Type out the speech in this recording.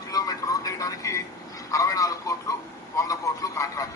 Kilometre road వేయడానికి 64 కోట్లు, 100 కోట్లు కాంట్రాక్ట్.